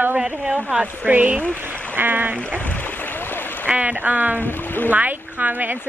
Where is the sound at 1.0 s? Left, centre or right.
Right.